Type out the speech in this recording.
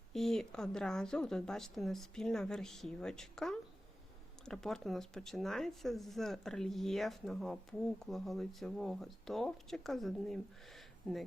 І одразу, тут, бачите, у нас спільна верхівочка. Рапорт у нас починається з рельєфного опуклого лицьового стовпчика з одним.